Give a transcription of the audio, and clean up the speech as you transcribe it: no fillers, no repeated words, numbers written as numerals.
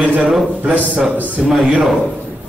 Plus cinema hero.